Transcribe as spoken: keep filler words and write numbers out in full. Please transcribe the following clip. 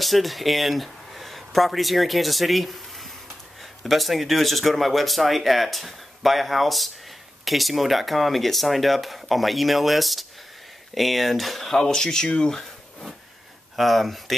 Interested in properties here in Kansas City, the best thing to do is just go to my website at buy a house k c mo dot com and get signed up on my email list, and I will shoot you um, the